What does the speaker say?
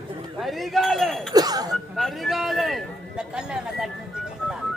கரிகால கரிகால. இந்த கல்லை என்ன கட்டுறீங்களா?